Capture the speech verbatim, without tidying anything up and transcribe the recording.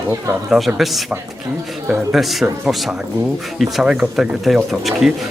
Prawda, że bez swatki, bez posagu i całego te, tej otoczki.